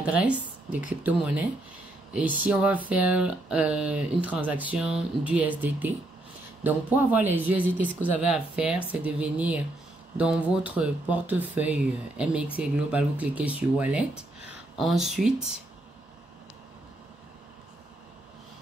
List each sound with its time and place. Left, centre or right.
0.0 s speech: centre
2.1 s speech: centre